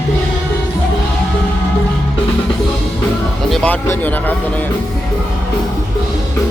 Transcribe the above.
ตอนนี้บอสขึ้นอยู่นะครับตอนนี้